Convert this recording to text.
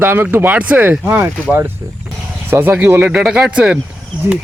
দাম একটু বাড়ছে? হ্যাঁ, একটু বাড়ছে। চাচা কি ওলের ডাটা কাটছেন? জি।